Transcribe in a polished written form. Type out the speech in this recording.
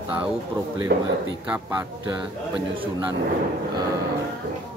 Tahu problematika pada penyusunan.